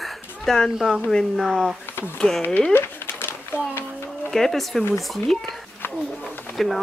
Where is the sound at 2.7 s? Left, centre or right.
Left.